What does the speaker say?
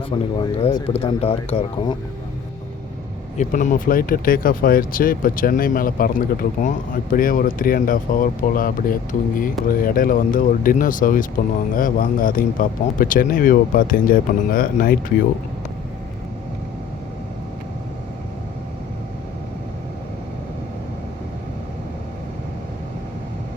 பண்ணிடுவாங்க. இப்படி தான் டார்க்காக இருக்கும். இப்போ நம்ம flight take off ஆயிடுச்சு. இப்போ சென்னை மேலே பறந்துக்கிட்டு இருக்கோம். இப்படியே ஒரு 3.5 ஹவர் போல் அப்படியே தூங்கி ஒரு இடையில வந்து ஒரு டின்னர் சர்வீஸ் பண்ணுவாங்க. வாங்க அதையும் பார்ப்போம். இப்போ சென்னை வியூவை பார்த்து என்ஜாய் பண்ணுங்கள். Night view.